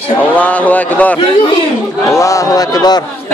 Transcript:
Allahu Akbar. Allahu Akbar.